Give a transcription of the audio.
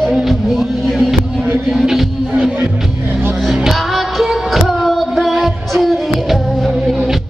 Me. I get called back to the earth.